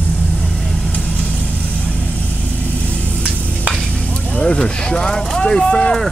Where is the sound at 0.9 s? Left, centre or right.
Left.